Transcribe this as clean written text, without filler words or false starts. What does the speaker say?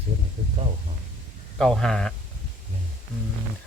สุดนี่คือ95 95 แม่น อืม